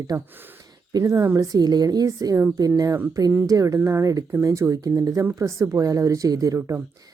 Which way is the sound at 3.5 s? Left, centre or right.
Right.